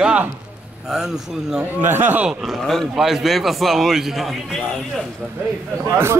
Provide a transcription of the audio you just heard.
Ah, eu não fumo não. Não, faz bem pra saúde.